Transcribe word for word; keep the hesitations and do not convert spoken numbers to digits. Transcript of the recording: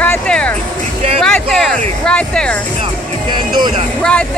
Right there. You can't Right there. Right there. No, you can't do that. Right there.